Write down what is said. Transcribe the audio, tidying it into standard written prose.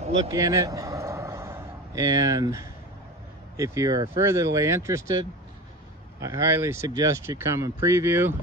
Look in it, and if you are furtherly interested, I highly suggest you come and preview.